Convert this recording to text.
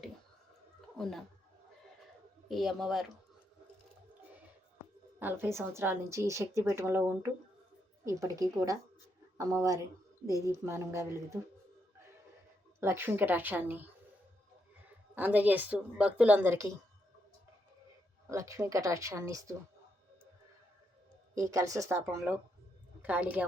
ఉన్న ఈ అమ్మవారు 40 సంవత్సరాల నుంచి ఈ శక్తిపీఠంలో ఉంటూ ఇప్పటికీ కూడా అమ్మవారి దేదీప్యమానంగా వెలుగుతూ లక్ష్మీ కటాక్షాన్ని అందజేస్తూ భక్తులందరికీ లక్ష్మీ కటాక్షాన్ని ఇస్తూ ఈ కలశ స్థాపనలో ఖాళీగా.